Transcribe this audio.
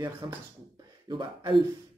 هي الخمسة scoop. يبقى 1000.